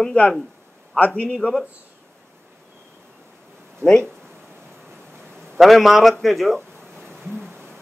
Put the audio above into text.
સમજાવી. હાથીની ખબર નહીં? તમે મહારથને જોયો?